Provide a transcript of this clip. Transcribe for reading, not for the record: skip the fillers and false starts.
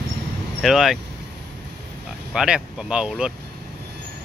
Hello anh. Quá đẹp và màu luôn.